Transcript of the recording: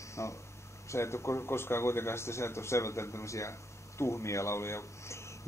No, sä et ole koskaan kuitenkaan sitten, sä et ole säveltänyt tämmöisiä tuhmia lauluja.